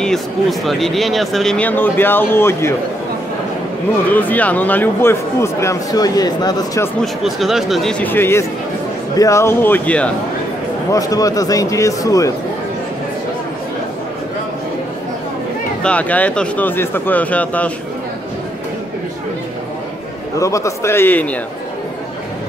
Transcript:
Искусство, введение в современную биологию. Ну, друзья, ну на любой вкус прям все есть. Надо сейчас Лучику сказать, что здесь еще есть биология. Может, его это заинтересует. Так, а это что здесь такое ажиотаж? Роботостроение.